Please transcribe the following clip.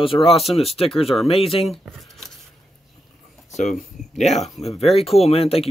Those are awesome. The stickers are amazing. So, yeah, very cool, man. Thank you.